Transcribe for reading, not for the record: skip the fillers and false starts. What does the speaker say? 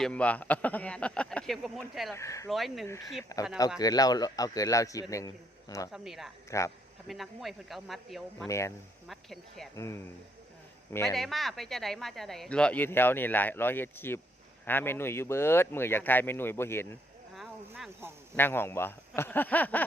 มบ่ แม่นอันเข้มกับมุนใช่ละ101คลิป เอา พะนะวะ เอาเกินเล่าเอาเกินเล่าคลิปหนึ่ง เอาซ้ำนี่ล่ะ ครับ ถ้าเป็นนักมวยเพิ่นก็เอามัดเดียวมัด แมน มัดแขนแขน อืมแมน ไปใดมาไปจะใดมาจะใด เลาะอยู่แถวนี่หลายเลาะเฮ็ดคลิป หาแม่นุ่ยอยู่เบิดมื้ออยากถ่ายแม่นุ่ยบ่เห็น อ้าวนั่งห้อง นั่งห้องบ่